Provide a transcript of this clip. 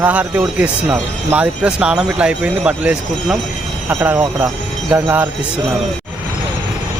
గంగాహారతి ఉడికిస్తున్నారు. మాది ఇప్పుడే స్నానం ఇట్లా అయిపోయింది, బట్టలు వేసుకుంటున్నాం. అక్కడ అక్కడ గంగాహారతి ఇస్తున్నారు.